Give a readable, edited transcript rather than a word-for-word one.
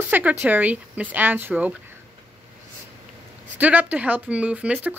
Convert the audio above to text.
Secretary, Miss Antrope, stood up to help remove Mr.